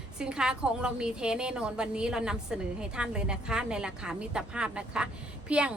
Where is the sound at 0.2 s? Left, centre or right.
Centre.